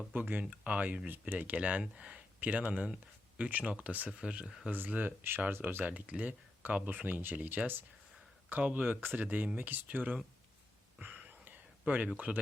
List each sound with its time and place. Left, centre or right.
0.1 s speech: right
2.4 s speech: right
4.7 s speech: right
11.0 s a sound: right